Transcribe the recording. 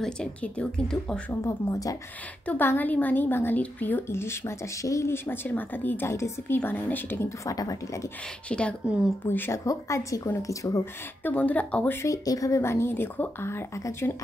হয়েছে আর খেতেও কিন্তু অসম্ভব মজার। তো বাঙালি মানেই বাঙালির প্রিয় ইলিশ মাছ, আর সেই ইলিশ মাছের মাথা দিয়ে যাই রেসিপি বানাই না সেটা কিন্তু ফাটাফাটি লাগে, সেটা পুঁই শাক হোক আর যে কোনো কিছু হোক। তো বন্ধুরা অবশ্যই এইভাবে বানিয়ে দেখো, আর এক একজন।